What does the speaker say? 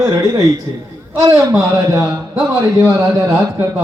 રડી રહી છે. અરે મહારાજા, તમારી જેવા રાજા રાજ કરતા.